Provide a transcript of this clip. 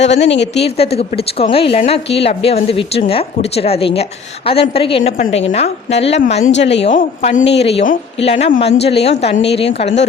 அதை வந்து நீங்கள் தீர்த்தத்துக்கு பிடிச்சிக்கோங்க, இல்லைன்னா கீழே அப்படியே வந்து விட்டுருங்க, குடிச்சிடாதீங்க. அதன் பிறகு என்ன பண்ணுறீங்கன்னா, நல்ல மஞ்சளையும் பன்னீரையும் இல்லைன்னா மஞ்சளையும் தண்ணீரையும் கலந்து ஒரு